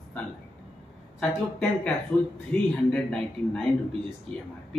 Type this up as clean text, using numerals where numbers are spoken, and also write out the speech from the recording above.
Sunlight. साथियों 10 capsule 399 rupees इसकी MRP।